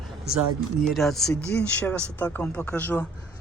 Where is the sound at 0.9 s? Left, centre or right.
Centre.